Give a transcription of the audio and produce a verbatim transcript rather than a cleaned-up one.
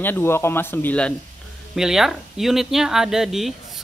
Dua koma sembilan miliar, unitnya ada di